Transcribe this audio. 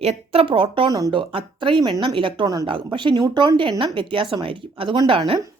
എത്ര പ്രോട്ടോൺ ഉണ്ടോ അത്രയും എണ്ണം ഇലക്ട്രോൺ ഉണ്ടാകും. പക്ഷേ ന്യൂട്രോണിന്റെ എണ്ണം വ്യത്യാസമായിരിക്കും. അതുകൊണ്ടാണ്.